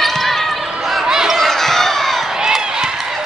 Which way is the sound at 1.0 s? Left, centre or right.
Centre.